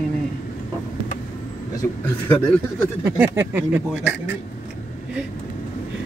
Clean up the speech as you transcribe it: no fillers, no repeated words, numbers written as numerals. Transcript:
Ini. Masuk. Ada ini poe ka kiri.